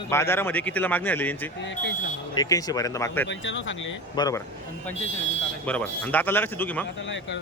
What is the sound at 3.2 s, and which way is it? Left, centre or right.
Speech, left.